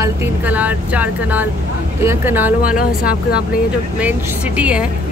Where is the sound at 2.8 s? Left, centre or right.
Left.